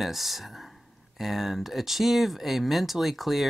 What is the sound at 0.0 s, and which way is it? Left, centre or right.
Speech, centre.